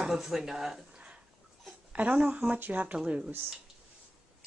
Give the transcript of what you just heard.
Probably not. I don't know how much you have to lose.